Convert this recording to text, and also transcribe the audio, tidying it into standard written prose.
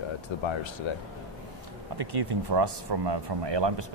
to the buyers today? The key thing for us from an airline perspective.